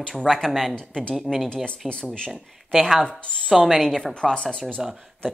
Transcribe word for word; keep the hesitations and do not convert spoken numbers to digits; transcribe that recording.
To recommend the D- Mini D S P solution. They have so many different processors, uh, the